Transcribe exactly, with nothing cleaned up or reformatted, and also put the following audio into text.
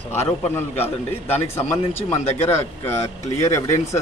ఆరోపణలు కాదండి, దానికి సంబంధించి మన దగ్గర క్లియర్ ఎవిడెన్సెస్.